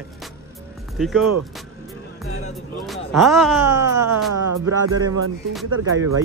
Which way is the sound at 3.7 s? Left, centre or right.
Centre.